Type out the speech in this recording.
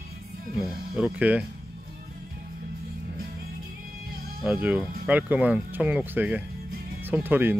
네, 이렇게 아주 깔끔한 청록색의 솜털이.